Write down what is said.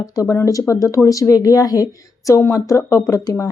लागतं. बनवण्याची पद्धत थोडीशी वेगळी आहे, चव मात्र अप्रतिम आहे.